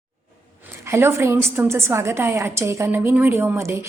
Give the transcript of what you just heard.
Hello friends, तुमचं स्वागत आहे आजच्या एका नवीन व्हिडिओमध्ये.